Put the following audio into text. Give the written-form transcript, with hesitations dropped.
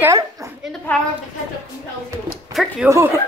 In the power of the ketchup compels you. Frick you.